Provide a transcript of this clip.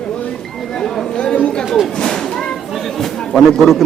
অনেক গরু।